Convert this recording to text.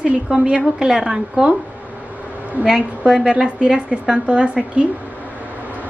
Silicón viejo que le arrancó. Vean, aquí pueden ver las tiras que están todas aquí.